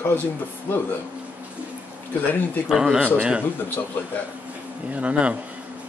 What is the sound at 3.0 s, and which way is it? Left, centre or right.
Speech, right.